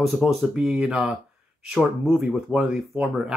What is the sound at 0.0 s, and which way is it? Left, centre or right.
Speech, centre.